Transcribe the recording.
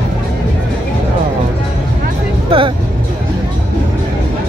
Oh.